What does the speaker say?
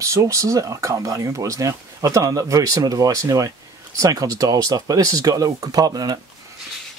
Source, is it? I can't bloody remember what it is now. I've done a very similar device anyway. Same kind of dial stuff, but this has got a little compartment in it.